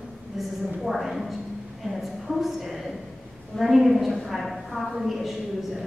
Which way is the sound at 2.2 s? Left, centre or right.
Centre.